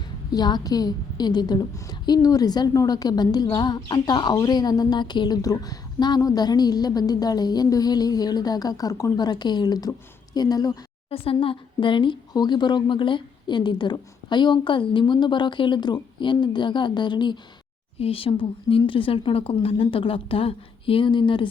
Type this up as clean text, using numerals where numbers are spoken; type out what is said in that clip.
ಯಾಕೆ ಎಂದಿದ್ದಳು. ಇನ್ನು ರಿಸಲ್ಟ್ ನೋಡೋಕೆ ಬಂದಿಲ್ವಾ ಅಂತ ಅವರೇ ನನ್ನನ್ನು ಕೇಳಿದ್ರು. ನಾನು ಧರಣಿ ಇಲ್ಲೇ ಬಂದಿದ್ದಾಳೆ ಎಂದು ಹೇಳಿದಾಗ ಕರ್ಕೊಂಡು ಬರೋಕ್ಕೆ ಹೇಳಿದ್ರು ಎನ್ನಲು ಪ್ರಸನ್ನ ಧರಣಿ ಹೋಗಿ ಬರೋಗ್ ಮಗಳೇ ಎಂದಿದ್ದರು. ಅಯ್ಯೋ ಅಂಕಲ್, ನಿಮ್ಮನ್ನು ಬರೋಕೆ ಹೇಳಿದ್ರು ಎಂದಿದ್ದಾಗ ಧರಣಿ, ಏ ಶಂಭು, ನಿನ್ನ ರಿಸಲ್ಟ್ ನೋಡೋಕ್ಕೋಗಿ ನನ್ನನ್ನು ತಗುಲಾಕ್ತಾ? ಏನು ನಿನ್ನ.